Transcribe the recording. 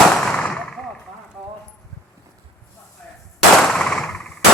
ยกข้อมาต่อ